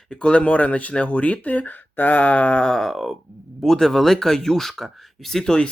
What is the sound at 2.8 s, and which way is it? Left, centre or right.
Speech, centre.